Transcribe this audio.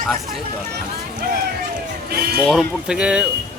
আসছে, জল ঢালছে। বহরমপুর থেকে।